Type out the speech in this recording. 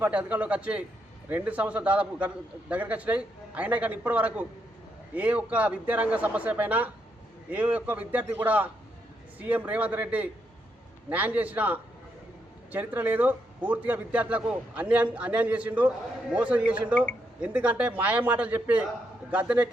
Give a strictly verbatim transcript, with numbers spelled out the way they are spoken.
Party అధికారంలోకి వచ్చి రెండు సంవత్సరాలు దాదాపు గ- దగ్గరకు వచ్చినాయి. అయినా కానీ ఇప్పటి వరకు ఏ ఒక్క విద్యారంగ సమస్య పైన ఏ ఒక్క విద్యార్థి కూడా సీఎం రేవంత్ రెడ్డి న్యాయం చేసిన చరిత్ర లేదు. పూర్తిగా విద్యార్థులకు అన్యాయం అన్యాయం చేసిండు, మోసం చేసిండు. ఎందుకంటే మాయ మాటలు చెప్పి గద్దెనెక్కి.